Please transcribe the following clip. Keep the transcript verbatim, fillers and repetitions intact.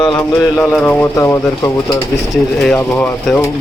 আলহামদুলিল্লাহ, আল্লাহর রহমতে আমাদের কবুতর বৃষ্টির এই আবহাওয়াতেও।